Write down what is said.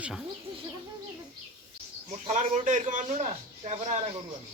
মোর শালার গরুটা এরকম আনলো না, তারপরে আনা গরু আমি।